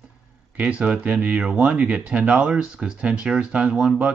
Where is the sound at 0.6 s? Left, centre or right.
Centre.